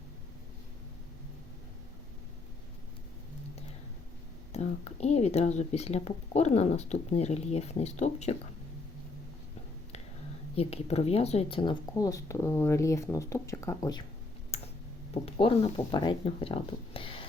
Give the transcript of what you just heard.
Так, і відразу після попкорна наступний рельєфний стовпчик, який пров'язується навколо рельєфного стовпчика, ой, попкорна попереднього ряду.